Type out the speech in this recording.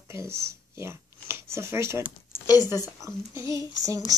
Because, yeah. So first one is this amazing.